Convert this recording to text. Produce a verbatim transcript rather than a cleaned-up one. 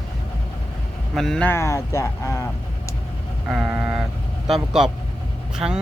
มันน่าจะอ่า อ่าตอนประกอบ ครั้ง